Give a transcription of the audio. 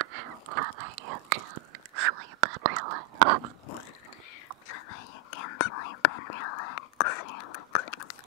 So that you can sleep and relax. So that you can sleep and relax, relax.